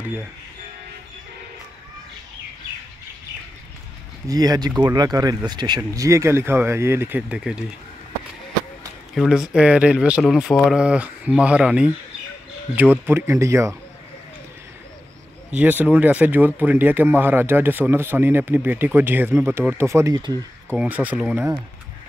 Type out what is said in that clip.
दिया। ये है जी गोलरा का रेलवे स्टेशन। ये क्या लिखा हुआ है, ये लिखे देखे जी, railway saloon for Maharani Jodhpur India. ये सलून रियासत जोधपुर इंडिया के महाराजा जसवंत सानी ने अपनी बेटी को जहेज़ में बतौर तोहफ़ा दी थी। कौन सा सलून है?